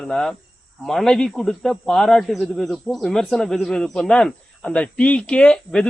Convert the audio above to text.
மனைவி கொடுத்த பாராட்டு வெதுவெதுப்பும் விமர்சன வெதுவெதுப்பும் தான் அந்த டிகே வெது.